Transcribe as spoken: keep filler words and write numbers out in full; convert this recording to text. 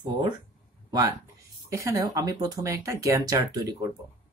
Four one. এখানেও আমি প্রথমে একটা গ্যান চার্ট তৈরি করব।